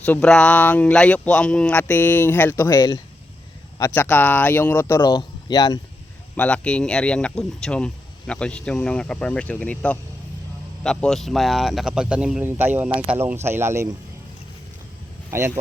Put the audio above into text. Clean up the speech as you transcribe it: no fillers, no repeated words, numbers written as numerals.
Sobrang layo po ang ating hell to hell. At saka yung rotoro, yan, malaking area na-consume ng mga ka-farmers. So ganito. Tapos nakapagtanim rin tayo ng talong sa ilalim. Ayan po.